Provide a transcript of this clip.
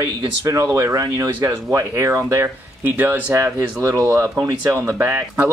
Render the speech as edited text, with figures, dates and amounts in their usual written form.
You can spin it all the way around. You know, he's got his white hair on there. He does have his little ponytail in the back. I